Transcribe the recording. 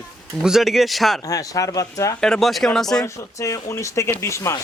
গুজরাটি গিরের ষাঁড়। হ্যাঁ, ষাঁড় বাচ্চা। এটার বয়স কেমন আছে? বয়স হচ্ছে 19 থেকে 20 মাস।